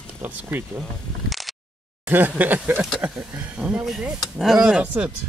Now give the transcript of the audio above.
That's quick, huh? That was it? Yeah, that's it.